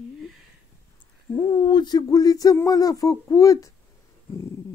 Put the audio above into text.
Ce guliță mare a făcut!